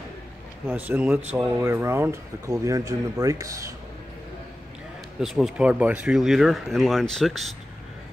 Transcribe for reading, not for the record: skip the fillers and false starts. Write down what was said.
Nice inlets all the way around to cool the engine and the brakes. This one's powered by 3-liter inline 6.